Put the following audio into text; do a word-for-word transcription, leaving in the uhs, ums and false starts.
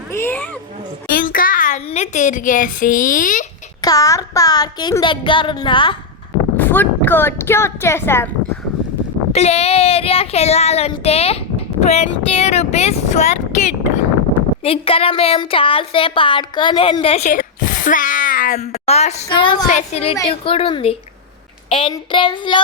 ఇంకా అన్ని తిరిగేసి కార్ పార్కింగ్ దగ్గరున్న ఫుడ్ కోర్ట్కి వచ్చేసాం. ప్లే ఏరియాకి వెళ్ళాలంటే twenty rupees per kid. ఇక్కడ మేము చాలాసేపు ఆడుకొని ఎంజాయ్ చేసాం. వాష్రూమ్ ఫెసిలిటీ కూడా ఉంది ఎంట్రన్స్ లో.